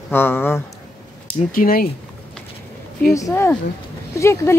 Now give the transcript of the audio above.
हाँ, नीचे नहीं। पीयूष, तुझे इक गल्ल।